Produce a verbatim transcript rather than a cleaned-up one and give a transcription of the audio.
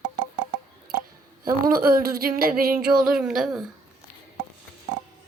Ben bunu öldürdüğümde birinci olurum, değil mi?